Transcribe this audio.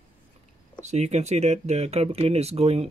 So you can see that the carb cleaner is going